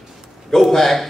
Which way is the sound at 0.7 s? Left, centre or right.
Centre.